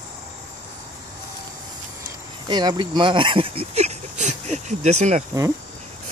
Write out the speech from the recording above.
ஏய், நான் பிடிக்குமா ஜஸ்வினா? ம்.